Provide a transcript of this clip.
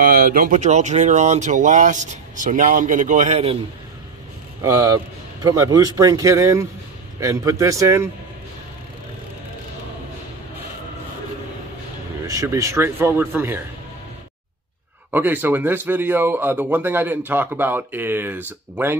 Don't put your alternator on till last. So now I'm gonna go ahead and put my Bluespring kit in and put this in. It should be straightforward from here. Okay, so in this video, the one thing I didn't talk about is when